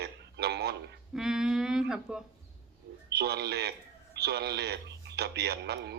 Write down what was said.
ขน้ำมนต์ ค่ะปู่ ส่วนเลขทะเบียนมัน